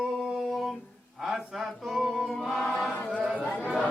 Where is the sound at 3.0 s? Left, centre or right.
Centre.